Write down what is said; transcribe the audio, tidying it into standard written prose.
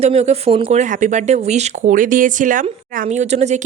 আমি ওকে ফোন করে happy birthday wish করে দিয়েছিলাম। আমি ওর জন্য যে